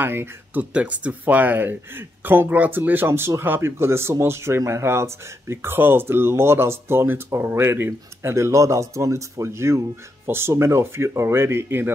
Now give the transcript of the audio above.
To testify. Congratulations. I'm so happy because there's so much joy in my heart because the Lord has done it already, and the Lord has done it for you, for so many of you already, in the